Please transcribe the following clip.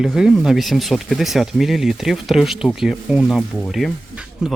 Фольги на 850 мл, 3 штуки у наборі.